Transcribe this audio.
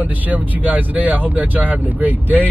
To share with you guys today. I hope that y'all having a great day.